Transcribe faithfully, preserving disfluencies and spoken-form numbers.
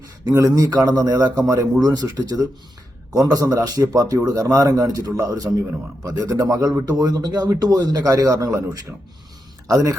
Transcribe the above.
നിങ്ങൾ ഇന്നീ കാണുന്ന നേതാക്കന്മാരെ മുഴുവൻ സൃഷ്ടിച്ചത് കോൺഗ്രസ് എന്ന രാഷ്ട്രീയ പാർട്ടിയോട് കർണാരം കാണിച്ചിട്ടുള്ള ഒരു സമീപനമാണ്. അപ്പോൾ അദ്ദേഹത്തിന്റെ മകൾ വിട്ടുപോയെന്നുണ്ടെങ്കിൽ ആ വിട്ടുപോയതിന്റെ കാര്യകാരണങ്ങൾ അന്വേഷിക്കണം. അതിനെ.